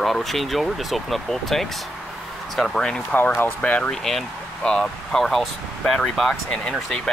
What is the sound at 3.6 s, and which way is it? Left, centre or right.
Speech, left.